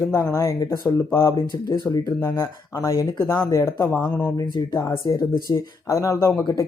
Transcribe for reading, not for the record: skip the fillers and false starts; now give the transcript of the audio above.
இருந்தாங்கன்னா என்கிட்ட சொல்லுப்பா அப்படின்னு சொல்லிட்டு சொல்லிட்டு இருந்தாங்க. ஆனால் எனக்கு தான் அந்த இடத்த வாங்கணும் அப்படின்னு சொல்லிட்டு ஆசையாக இருந்துச்சு. அதனால தான் உங்ககிட்ட.